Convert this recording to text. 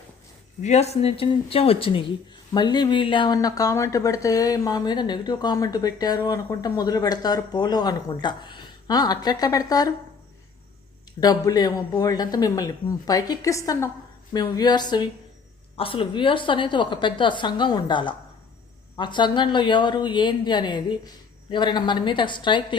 Viewers నుంచే వచ్చినాయి. మళ్ళీ వీళ్ళు ఏమన్నా కామెంట్ పెడితే మా మీద నెగిటివ్ కామెంట్ పెట్టారు అనుకుంటా మొదలు పెడతారు పోలో అనుకుంటా. అట్లెట్లా పెడతారు? డబ్బులేమో బోల్డ్ అంతా మిమ్మల్ని పైకెక్కిస్తున్నాం మేము వ్యూయర్స్వి. అసలు వ్యూయర్స్ అనేది ఒక పెద్ద సంఘం ఉండాల. ఆ సంఘంలో ఎవరు ఏంది అనేది ఎవరైనా మన మీద స్ట్రైక్.